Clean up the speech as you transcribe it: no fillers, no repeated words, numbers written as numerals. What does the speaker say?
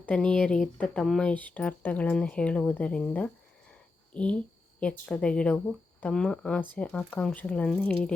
ತನಿಯರಿಯುತ್ತ ತಮ್ಮ ಇಷ್ಟಾರ್ಥಗಳನ್ನು ಹೇಳುವುದರಿಂದ ಈ ಎಕ್ಕದ ಗಿಡವು ತಮ್ಮ ಆಸೆ ಆಕಾಂಕ್ಷೆಗಳನ್ನು.